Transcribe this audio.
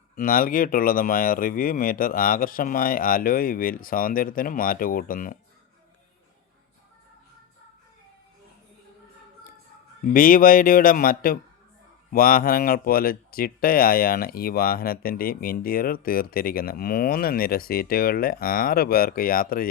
നൽകിയിട്ടുള്ളതുമായ review metre ആകർഷകമായ alloy wheel സൗന്ദര്യത്തിനും മാറ്റുകൂട്ടുന്നു. BYDയുടെ മറ്റ് വാഹനങ്ങൾ പോലെ ചിട്ടയായാണ് ഈ വാഹനത്തിന്റെയും ഇൻറ്റീരിയർ തീർത്തിരിക്കുന്നത്. 3 നിര സീറ്റുകളിലെ 6 പേർക്ക് യാത്ര.